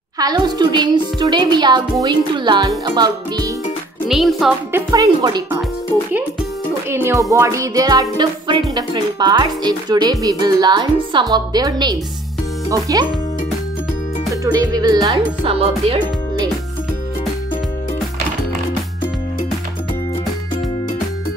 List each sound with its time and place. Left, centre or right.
0.2 s a child's voice: centre
4.1 s speech: centre
4.9 s speech: centre
6.9 s a child's voice: centre
14.4 s a child's voice: centre